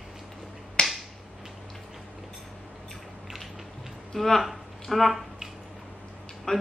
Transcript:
Enak, enak.